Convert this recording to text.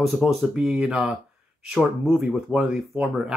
I was supposed to be in a short movie with one of the former